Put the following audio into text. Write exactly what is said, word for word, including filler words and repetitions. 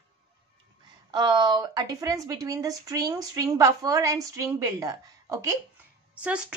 uh, a difference between the string, string buffer and string builder. Okay, so string